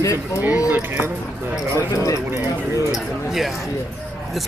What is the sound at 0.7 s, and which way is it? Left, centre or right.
Speech, right.